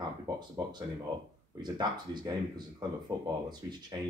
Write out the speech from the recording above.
Can't be box to box anymore. But he's adapted his game because he's a clever footballer, so he's changed.